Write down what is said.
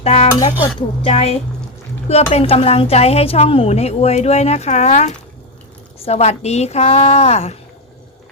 ตามและกดถูกใจ เพื่อเป็นกำลังใจให้ช่องหมูในอวยด้วยนะคะ สวัสดีค่ะ